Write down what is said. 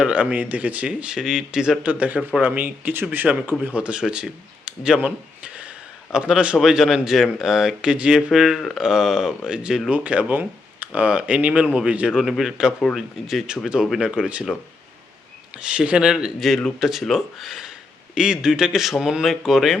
আমি দেখেছি, সেই টিজারটা দেখার পর আমি কিছু বিষয় আমি খুবই হতাশ হয়েছি। যেমন আপনারা সবাই জানেন যে কেজিএফের যে লুক এবং অ্যানিমেল মুভি যে রণবীর কাপুর যে ছবিতে অভিনয় করেছিল সেখানের যে লুকটা ছিল, এই দুইটাকে সমন্বয় করে।